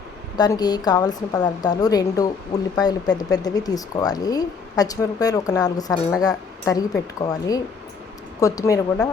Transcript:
దానికి కావలసిన పదార్థాలు: 2 ఉల్లిపాయలు పెద్ద పెద్దవి తీసుకోవాలి. పచ్చిమిరపకాయలు ఒక 4 సన్నగా తరిగి పెట్టుకోవాలి. కొత్తిమీర కూడా.